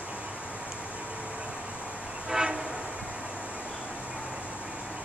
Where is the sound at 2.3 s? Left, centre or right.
Centre.